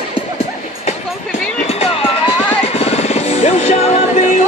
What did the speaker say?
Eu já lavei.